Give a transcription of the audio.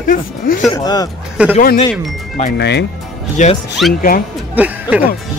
Your name? My name? Yes. Shinkan.